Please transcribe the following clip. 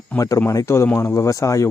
மற்றும் அனைத்து விதமான விவசாய